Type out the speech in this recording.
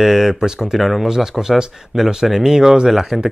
Pues continuaremos las cosas de los enemigos, de la gente.